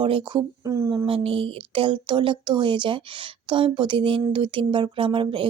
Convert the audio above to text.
পরে খুব মানে তেল তৈলাক্ত হয়ে যায়। তো আমি প্রতিদিন 2-3 বার করে আমার।